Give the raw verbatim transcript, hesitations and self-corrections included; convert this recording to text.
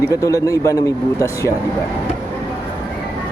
Di katulad ng iba na may butas siya, di ba?